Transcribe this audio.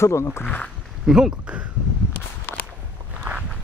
トドの国、日本国。